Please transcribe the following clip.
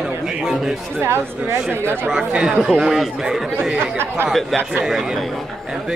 We witnessed the shift that Rakim and Nas made, and Big and Pac and That's Jay and Big.